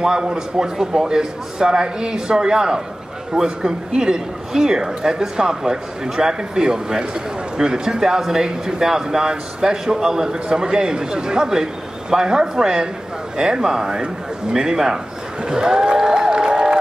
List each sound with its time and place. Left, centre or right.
0.0 s speech: centre